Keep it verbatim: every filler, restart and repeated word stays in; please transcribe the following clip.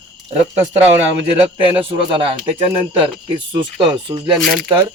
रक्तस्राव होणार, म्हणजे रक्त येणं सुरुवात होणार. त्याच्यानंतर ते सुजतं, सुजल्यानंतर.